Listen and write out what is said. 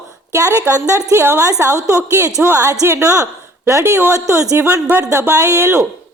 ક્યારેક અંદરથી અવાજ આવતો કે જો આજે ન લડી હોત તો જીવનભર દબાયેલું.